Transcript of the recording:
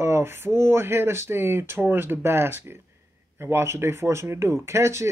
A full head of steam towards the basket. And watch what they force him to do. Catch it.